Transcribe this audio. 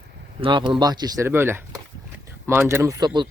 Ne yapalım, bahçe işleri böyle. Mancarımızı topladık.